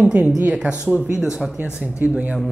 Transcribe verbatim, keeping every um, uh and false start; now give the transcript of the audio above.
Entendia que a sua vida só tinha sentido em